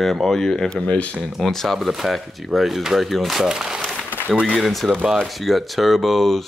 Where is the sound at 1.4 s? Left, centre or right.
Centre.